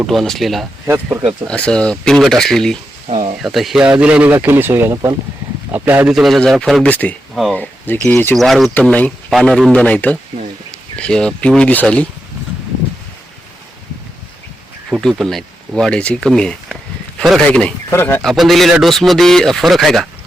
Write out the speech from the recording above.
फुटवा नसलेला, ह्याच प्रकारचं. असं पिंगट असलेली. हा. आता हे हळदीला निगा केली सोयानं, पण आपल्या हळदीचा याच्यात जरा फरक दिसते. हो. जे की याची वाढ उत्तम नाही, पानं रुंद नाही, तर नाही. हे पिवळी दिसाली, फुटवी पण नाहीत, वाढ याची कमी आहे. फरक आहे की नाही? फरक आहे. आपण दिलेल्या डोसमध्ये फरक आहे का?